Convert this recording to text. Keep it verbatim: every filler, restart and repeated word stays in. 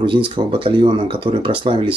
Грузинского батальона, которые прославились.